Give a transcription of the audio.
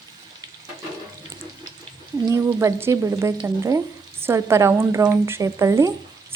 ನೀವು ಬಜ್ಜಿ ಬಿಡಬೇಕಂದ್ರೆ ಸ್ವಲ್ಪ round round ಶೇಪಲ್ಲಿ.